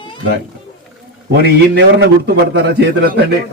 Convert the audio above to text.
Right. పోనీ ఈయన ఎవరన్నా గుర్తుపడతారా? చేతులు ఎత్తండి.